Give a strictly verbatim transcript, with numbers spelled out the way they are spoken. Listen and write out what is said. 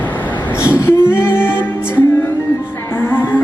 คิดถึงแต่